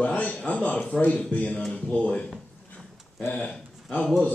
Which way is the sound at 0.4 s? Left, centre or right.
Left.